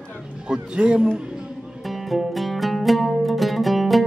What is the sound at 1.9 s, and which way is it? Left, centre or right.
Music, centre.